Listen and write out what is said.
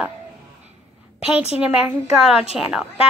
Painting American Girl Doll channel.